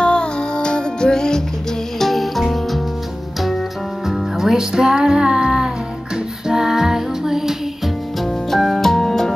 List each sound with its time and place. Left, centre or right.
0.0 s music: centre
2.0 s music: centre
4.1 s music: centre
8.2 s music: centre